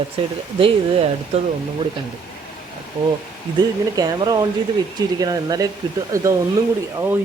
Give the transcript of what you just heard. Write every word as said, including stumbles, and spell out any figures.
Left സൈഡിൽ ഇതേ ഇത് അടുത്തത് ഒന്നും കൂടി കണ്ട്. അപ്പോൾ ഇത് ഇങ്ങനെ ക്യാമറ ഓൺ ചെയ്ത് വെച്ചിരിക്കണം, എന്നാലേ കിട്ടും. ഇത് ഒന്നും കൂടി. ഓ.